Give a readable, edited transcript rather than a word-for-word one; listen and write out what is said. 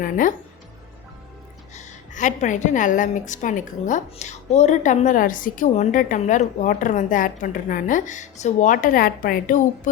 நான் ஆட் பண்ணிவிட்டு நல்லா மிக்ஸ் பண்ணிக்கோங்க. ஒரு டம்ளர் அரிசிக்கு 1.5 டம்ளர் வாட்டர் வந்து ஆட் பண்ணுறேன் நான். So water add பண்ணிவிட்டு உப்பு.